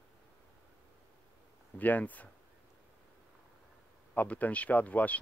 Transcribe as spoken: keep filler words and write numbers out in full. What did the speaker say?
Więc aby ten świat właśnie